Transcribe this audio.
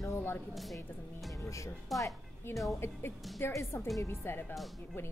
Know a lot of people say it doesn't mean anything. Sure. But, you know, there is something to be said about winning.